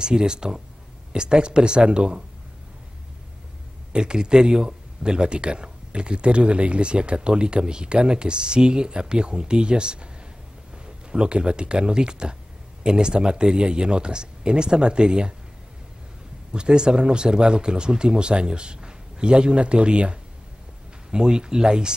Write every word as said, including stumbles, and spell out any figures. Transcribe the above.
Decir esto, está expresando el criterio del Vaticano, el criterio de la Iglesia Católica Mexicana, que sigue a pie juntillas lo que el Vaticano dicta en esta materia y en otras. En esta materia, ustedes habrán observado que en los últimos años, y hay una teoría muy laicista,